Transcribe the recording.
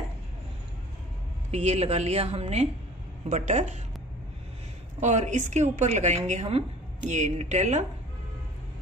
तो ये लगा लिया हमने बटर और इसके ऊपर लगाएंगे हम ये न्यूटेला।